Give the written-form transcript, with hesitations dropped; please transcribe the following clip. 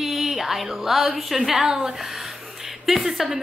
I love Chanel. This is something